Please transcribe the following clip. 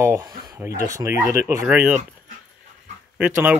He just knew that it was red. It's an old